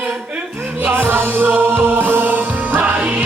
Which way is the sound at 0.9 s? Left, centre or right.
Right.